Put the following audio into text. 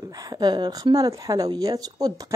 خمارة الحلويات والدقيق.